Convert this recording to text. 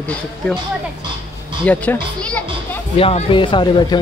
देख सकते हो। ये अच्छा है। यहाँ पे सारे बैठे।